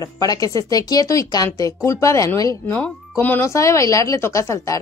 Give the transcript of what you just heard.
Para que se esté quieto y cante. Culpa de Anuel, ¿no? Como no sabe bailar, le toca saltar.